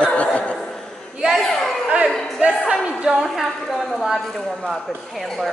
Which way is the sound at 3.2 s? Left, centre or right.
Centre.